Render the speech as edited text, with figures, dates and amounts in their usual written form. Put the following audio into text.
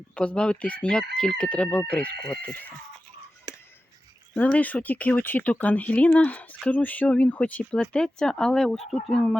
Позбавитись ніяк, тільки треба оприскувати все. Залишу тільки очіток Ангеліна. Скажу, що він хоч і плететься, але ось тут він у мене.